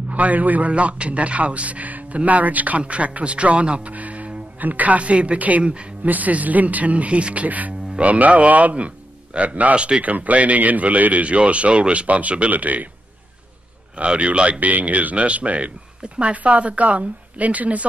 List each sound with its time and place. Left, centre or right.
0.1 s speech: right
0.7 s speech: right
2.8 s a man's voice: right
3.9 s a man's voice: right
6.0 s speech: right
7.4 s a man's voice: right
9.8 s a man's voice: right
10.0 s speech: right
12.1 s speech: right
12.5 s speech: right
13.9 s a man's voice: right
14.6 s speech: right